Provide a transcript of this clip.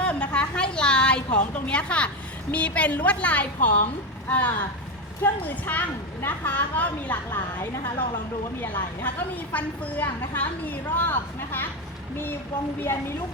มนะคะ ให้ลายของตรงเนี้ยค่ะ มีเป็นลวดลายของ เครื่องมือช่างนะคะ ก็มีหลากหลายนะคะ ลองดูว่ามีอะไรนะคะ ก็มีฟันเฟืองนะคะ มีรอกนะคะ มีวงเวียนมีลูก